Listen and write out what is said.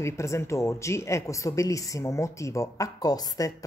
Vi presento oggi è questo bellissimo motivo a coste.